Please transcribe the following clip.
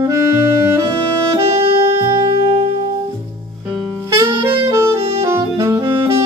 (no speech)